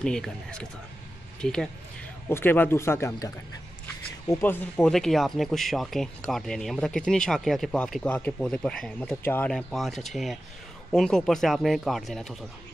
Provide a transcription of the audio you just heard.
ये करना है इसके साथ, ठीक है। उसके बाद दूसरा काम क्या करना है, ऊपर से पौधे की आपने कुछ शाखें काट देनी है। मतलब कितनी शाखें आपके पौधे पर हैं, मतलब 4 हैं, 5 हैं, 6 हैं, उनको ऊपर से आपने काट देना है थोड़ा थोड़ा।